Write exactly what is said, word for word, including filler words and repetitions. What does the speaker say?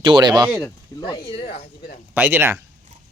จุได้บ่ กินรถ ไปตินะ